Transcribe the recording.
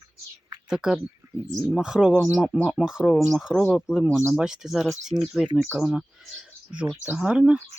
Така махрова, махрова, махрова лимона. Бачите, зараз в ціні видно, яка вона жовта, гарна.